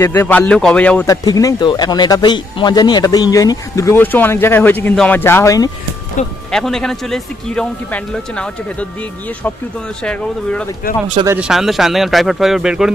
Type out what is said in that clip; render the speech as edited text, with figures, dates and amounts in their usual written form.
যেতে পারলেও কবে যাবো তার ঠিক নেই। তো এখন এটাতেই মজা নিই, এটাতেই এনজয় নিই। দুর্গাপুজো অনেক জায়গায় হয়েছে কিন্তু আমার যাওয়া হয়নি। তো এখন এখানে চলে এসেছি, কীরকম কী প্যান্ডেল হচ্ছে না হচ্ছে ভেতর দিয়ে গিয়ে সব কিছু তোমাদের শেয়ার করবো। তো ভিডিওটা দেখতে থাকো। আমার সাথে আছে সায়ন্ত, সায়ন্ত এখানে ট্রাইপড ফাইবার বের করে।